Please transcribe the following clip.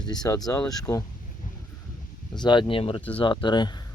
60 залишку. Задні амортизатори.